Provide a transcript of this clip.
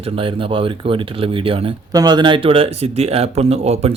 ഉണ്ടായിരുന്നു. അപ്പോൾ അവർക്ക് വേണ്ടിയിട്ടുള്ള വീഡിയോ ആണ്. അപ്പോൾ നമ്മൾ അതിനായിട്ട് ഇവിടെ സിദ്ധി ആപ്പ് ഒന്ന് ഓപ്പൺ.